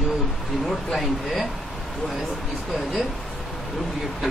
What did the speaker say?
जो remote client है वो इसको as a root.